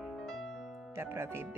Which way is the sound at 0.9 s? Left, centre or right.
Right.